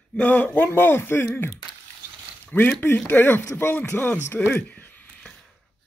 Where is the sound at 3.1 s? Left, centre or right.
Left.